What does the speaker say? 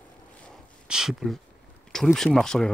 집을 조립식 막설에.